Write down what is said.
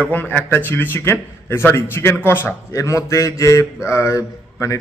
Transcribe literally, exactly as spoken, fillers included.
এরকম একটা chilli chicken, sorry chicken কষা, এর মধ্যে যে মানে।